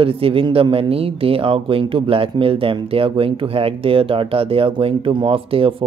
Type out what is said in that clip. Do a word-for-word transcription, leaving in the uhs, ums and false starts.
Receiving the money, they are going to blackmail them, they are going to hack their data, they are going to morph their